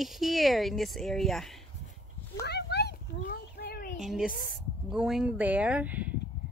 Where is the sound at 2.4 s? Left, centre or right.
Left.